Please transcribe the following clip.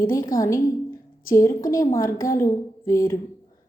కానీ చేరుకునే మార్గాలు వేరు.